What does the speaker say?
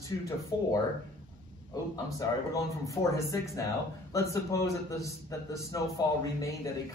2 to 4. Oh, I'm sorry, we're going from 4 to 6 now. Let's suppose that the snowfall remained at a